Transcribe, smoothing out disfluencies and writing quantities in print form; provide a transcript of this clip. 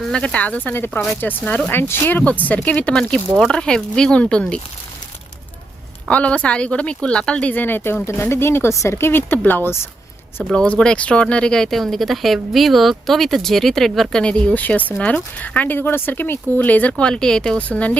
సన్నగా టాజల్స్ అనేది ప్రొవైడ్ చేస్తున్నారు. అండ్ చీరకు వచ్చేసరికి విత్ మనకి బోర్డర్ హెవీగా ఉంటుంది. ఆల్ ఓవర్ శారీ కూడా మీకు లతల డిజైన్ అయితే ఉంటుందండి. దీనికి వచ్చేసరికి with blouse. So blouse కూడా ఎక్స్ట్రాడినరీగా అయితే ఉంది కదా, హెవీ వర్క్తో with zari thread work అనేది యూస్ చేస్తున్నారు. అండ్ ఇది కూడా వచ్చేసరికి మీకు లేజర్ క్వాలిటీ అయితే వస్తుందండి.